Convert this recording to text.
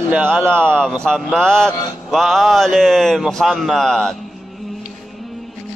Əla Muhammed və ali Muhammed.